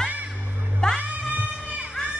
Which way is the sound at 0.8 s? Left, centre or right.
Centre.